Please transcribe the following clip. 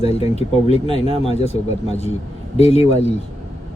जाईल, कारण की पब्लिक नाही ना माझ्यासोबत माझी डेलीवाली.